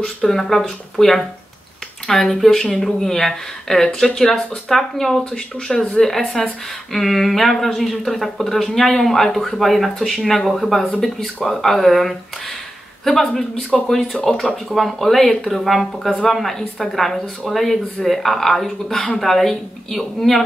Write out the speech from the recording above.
Który naprawdę już kupuję nie pierwszy, nie drugi, nie trzeci raz. Ostatnio coś tuszę z Essence. Miałam wrażenie, że mi trochę tak podrażniają, ale to chyba jednak coś innego, chyba zbyt blisko okolicy oczu aplikowałam olejek, który Wam pokazywałam na Instagramie. To jest olejek z AA, już go dałam dalej i miałam